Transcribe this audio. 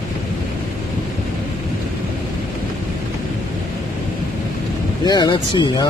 Yeah, let's see.